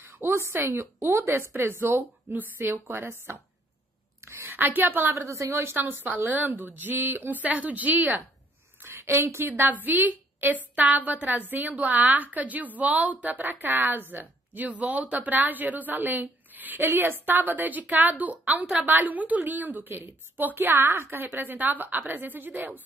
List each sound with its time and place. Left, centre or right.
0.3 s a woman's voice: right
1.1 s a woman's voice: right
4.5 s a woman's voice: right
5.2 s a woman's voice: right
5.6 s a woman's voice: right
5.9 s a woman's voice: right
8.8 s a sound: right
9.3 s a woman's voice: right
9.8 s a woman's voice: right
20.5 s a woman's voice: right